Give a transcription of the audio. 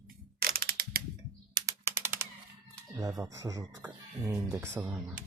Lewa przerzutka, nieindeksowana.